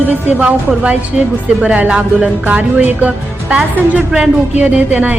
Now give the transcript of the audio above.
સેવાઓ ખોરવાઈ છે. ગુસ્સે ભરાયેલા આંદોલનકારીઓએ એક પેસેન્જર ટ્રેન રોકી અને તેના